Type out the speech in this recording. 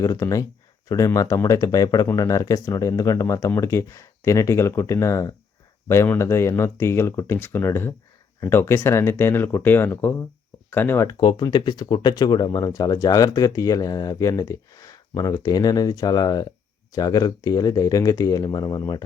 ఎగురుతున్నాయి. చూడండి, మా తమ్ముడైతే భయపడకుండా నరికేస్తున్నాడు. ఎందుకంటే మా తమ్ముడికి తేనెటీగలు కుట్టిన భయం ఉండదు. ఎన్నో తీగలు కుట్టించుకున్నాడు. అంటే ఒకేసారి అన్ని తేనెలు కుట్టేవనుకో, కానీ వాటి కోపం తెప్పిస్తే కుట్టచ్చు కూడా. మనం చాలా జాగ్రత్తగా తీయాలి అవి అనేది. మనకు తేనె అనేది చాలా జాగ్రత్తగా తీయాలి, ధైర్యంగా తీయాలి మనం అనమాట.